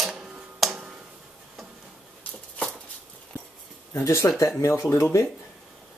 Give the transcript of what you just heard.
Now just let that melt a little bit.